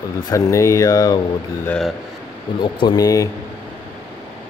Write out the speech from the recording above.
الفنية والأوكومي.